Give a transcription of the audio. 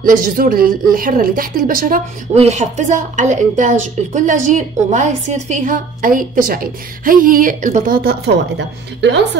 للجذور الحرة اللي تحت البشرة ويحفزها على إنتاج الكولاجين وما يصير فيها أي تجاعيد. هي هي البطاطا فوائدها. العنصر.